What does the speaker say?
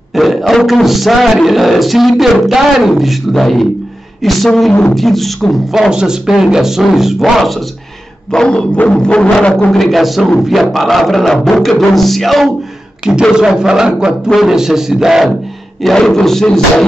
Alcançarem, se libertarem disto daí. E são iludidos com falsas pregações vossas. Vão lá na congregação ouvir a palavra na boca do ancião, que Deus vai falar com a tua necessidade. E aí vocês aí